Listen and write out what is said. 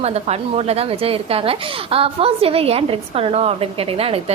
அந்த ஃபன் மோடில் தான் விஜய் இருக்காங்க. ஃபர்ஸ்ட் டேவே ஏன் ட்ரிங்க்ஸ் பண்ணணும் அப்படின்னு கேட்டிங்கன்னா எனக்கு.